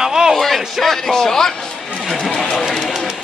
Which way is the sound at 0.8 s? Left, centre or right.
Centre.